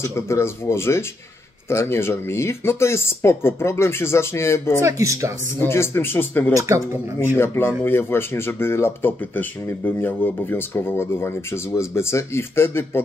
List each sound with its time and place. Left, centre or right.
0.0 s speech: left
4.8 s speech: right
5.6 s speech: left